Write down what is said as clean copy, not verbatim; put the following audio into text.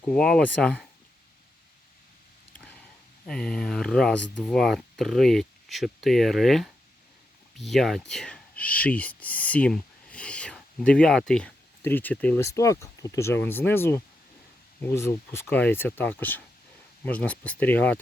Кувалося. Раз, два, три, чотири, п'ять, шість, сім, дев'ятий трійчатий листок. Тут уже вон знизу вузол пускається також. Можна спостерігати.